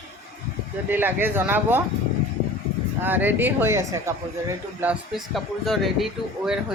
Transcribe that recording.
যদি লাগে জনাব। ৰেডি হৈ আছে কাপোৰযোৰ। এইটো ব্লাউজ পিচ কাপোৰযোৰ ৰেডি টু ৱেৰ।